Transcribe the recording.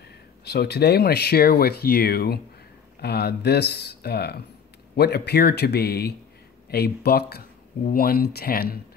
So today I'm going to share with you this, what appeared to be a Buck 110.